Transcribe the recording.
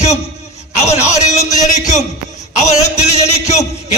അവൻ ആരിൽ നിന്ന് ജനിക്കും? അവൻ എന്തിന് ജനിക്കും?